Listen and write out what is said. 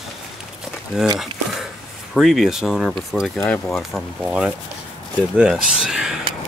The previous owner, before the guy I bought it from bought it, did this.